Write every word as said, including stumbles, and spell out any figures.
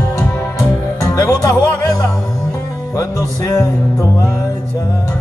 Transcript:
¿Le gusta Juan esta? Cuando siento marcha.